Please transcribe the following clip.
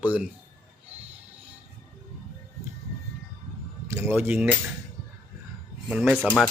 ปืน อย่างเรายิงเนี่ย มันไม่สามารถ